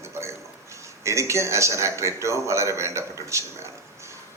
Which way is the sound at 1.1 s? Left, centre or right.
Right.